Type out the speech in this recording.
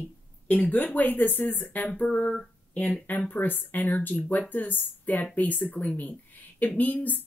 In a good way, this is Emperor and Empress energy. What does that basically mean? It means